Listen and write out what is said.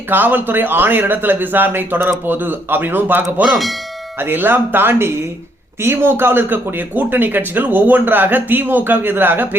காவல்துறை ஆணையரிடத்துல விசாரணை தொடரப்போகுது அப்படின்னு பார்க்க போறோம். அதெல்லாம் தாண்டி திமுகவில் இருக்கக்கூடிய கூட்டணி கட்சிகள் ஒவ்வொன்றாக திமுக எதிராக.